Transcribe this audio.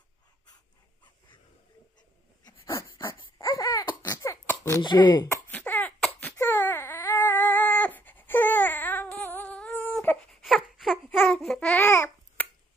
おいしい。